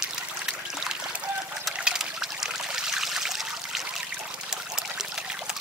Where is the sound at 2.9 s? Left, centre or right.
Centre.